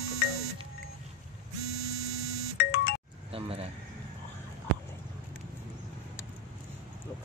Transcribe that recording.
កាមេរ៉ា។